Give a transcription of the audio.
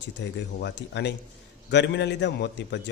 થઈ ગઈ હોવાથી અને ગરમીના લીધે મોત નીપજ્યા.